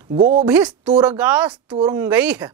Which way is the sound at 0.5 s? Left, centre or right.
Centre.